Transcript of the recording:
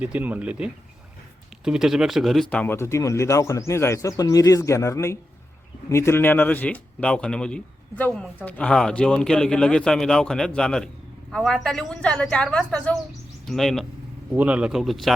देतीन म्हणले ते, तुम्ही त्याच्यापेक्षा घरीच थांबा. तर ती म्हणली दवाखान्यात नाही जायचं, पण मी रिस्क घेणार नाही, मी तिला नेणारच आहे दवाखान्यामध्ये. जाऊ मग, जाऊ. हा, जेवण केलं की लगेच आम्ही दवाखान्यात जाणार आहे. अहो, आता लिहून झालं, 4 वाजता जाऊ. नाही ना, उन्हाला केवढं 4.